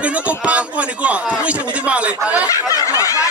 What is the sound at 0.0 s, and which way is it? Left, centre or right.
Speech, centre.